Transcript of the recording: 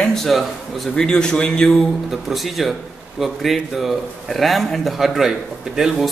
Friends, was a video showing you the procedure to upgrade the RAM and the hard drive of the Dell